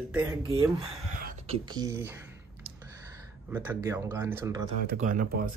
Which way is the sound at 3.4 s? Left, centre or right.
Centre.